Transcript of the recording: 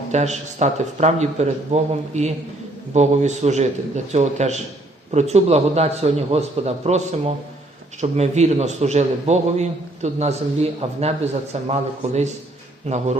Теж стати в правді перед Богом і Богові служити. Для цього теж про цю благодать сьогодні Господа просимо, щоб ми вірно служили Богові тут на землі, а в небі за це мали колись нагороду.